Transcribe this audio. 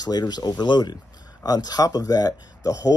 Isolator's overloaded. On top of that, the whole